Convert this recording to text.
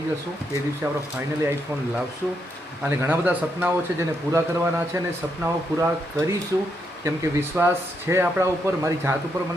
જશું. એ દિવસે આપણે ફાઇનલી આઈફોન લાવશું અને ઘણા બધા સપનાઓ છે જેને પૂરા કરવાના છે અને સપનાઓ પૂરા કરીશું, કેમ કે વિશ્વાસ છે આપણા ઉપર, મારી જાત ઉપર મને.